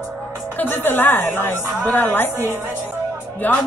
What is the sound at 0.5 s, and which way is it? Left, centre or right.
A woman's voice, left.